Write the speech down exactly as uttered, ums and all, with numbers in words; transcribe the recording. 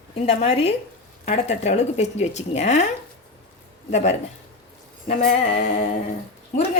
இந்த மாதிரி அடை தட்டுற அளவுக்கு பிசைஞ்சு வச்சுக்கோங்க. இந்த பாருங்கள், நம்ம முருங்கை.